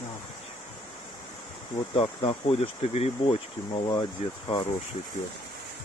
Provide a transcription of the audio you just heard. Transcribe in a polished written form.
Вот так находишь ты грибочки, молодец, хороший пес.